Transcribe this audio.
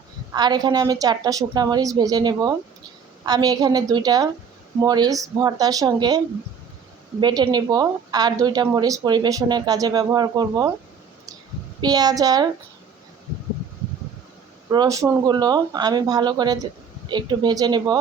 আর এখানে আমি 4টা শুকনা মরিচ ভেজে নেব। আমি এখানে 2টা মরিচ ভর্তার সঙ্গে বেটে নিব আর 2টা মরিচ পরিবেশনের কাজে ব্যবহার করব। পেঁয়াজ আর রসুনগুলো আমি ভালো করে একটু ভেজে নেব।